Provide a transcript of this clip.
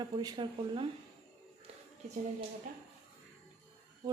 পরিষ্কার করলাম কিচেনের জায়গাটা।